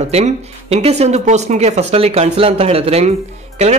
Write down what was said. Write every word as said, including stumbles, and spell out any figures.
In case ಒಂದು post ನಿಮಗೆ first ಅಲ್ಲಿ ಕಾಣಿಸಿಲ್ಲ ಅಂತ ಹೇಳಿದ್ರೆ ಕೆಳಗಡೆ.